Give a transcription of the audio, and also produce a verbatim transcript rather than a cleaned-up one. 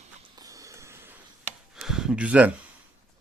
Güzel.